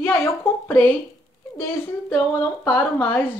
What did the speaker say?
E aí eu comprei e desde então eu não paro mais.